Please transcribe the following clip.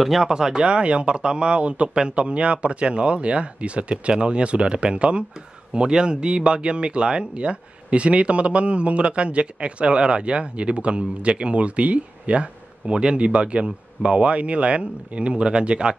Fiturnya apa saja? Yang pertama untuk phantomnya per channel ya. Di setiap channelnya sudah ada phantom. Kemudian di bagian mic line ya. Di sini teman-teman menggunakan jack XLR aja, jadi bukan jack multi ya. Kemudian di bagian bawah ini line, ini menggunakan jack.